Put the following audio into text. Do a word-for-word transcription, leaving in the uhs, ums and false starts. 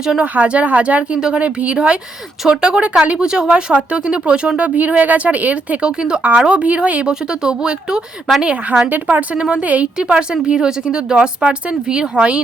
জন্য হাজার হাজার কিন্তু ওখানে ভিড় হয়। ছোট্ট করে কালী পুজো হওয়ার সত্ত্বেও কিন্তু প্রচণ্ড ভিড় হয়ে গেছে। আর এর থেকেও কিন্তু আরও ভিড় হয়। এবছর তো তবু একটু মানে হান্ড্রেড পার্সেন্টের মধ্যে এইট্টি পার্সেন্ট ভিড় হয়েছে, কিন্তু দশ পার্সেন্ট ভিড় হয়নি।